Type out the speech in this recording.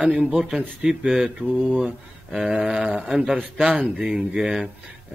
An important step to understanding.